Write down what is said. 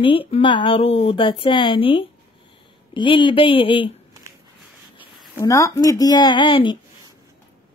معروضتان للبيع. هنا مذياعان.